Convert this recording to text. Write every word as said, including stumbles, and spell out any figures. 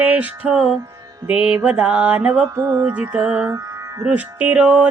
श्रेष्ठ देवदानवपूजित. वृष्टिरो.